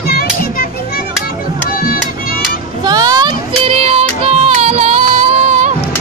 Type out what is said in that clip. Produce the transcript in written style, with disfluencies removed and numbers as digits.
ست سری اکال۔